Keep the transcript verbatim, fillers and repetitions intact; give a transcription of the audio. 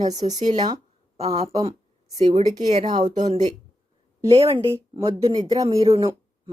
సుశీల పాపం శివుడికి ఎర అవుతోంది. లేవండి, మొద్దు నిద్ర మీరును.